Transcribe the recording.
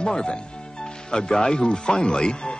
Marvin, a guy who finally